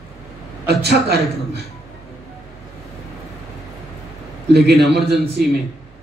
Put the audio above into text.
अच्छा कार्यक्रम है, लेकिन इमरजेंसी में।